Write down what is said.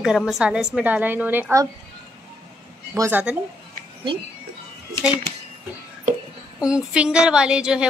गरम मसाला इसमें डाला इन्होंने। अब बहुत ज़्यादा नहीं, नहीं सही। फिंगर वाले जो है।